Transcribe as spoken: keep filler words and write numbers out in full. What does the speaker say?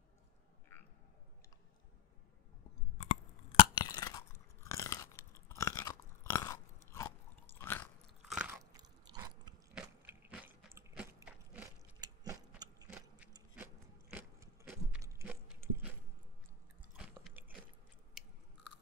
(no speech)